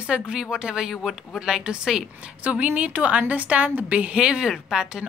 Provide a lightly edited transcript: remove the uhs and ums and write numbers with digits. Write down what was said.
Disagree, whatever you would like to say. So we need to understand the behavior pattern.